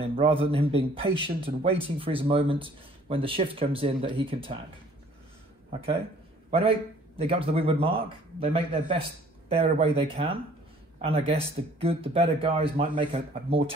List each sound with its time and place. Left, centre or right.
0.0 s a man's voice: centre
7.2 s a man's voice: centre